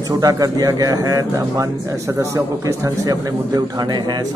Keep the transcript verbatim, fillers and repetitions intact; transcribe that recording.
छोटा कर दिया गया है। मान सदस्यों को किस ढंग से अपने मुद्दे उठाने हैं।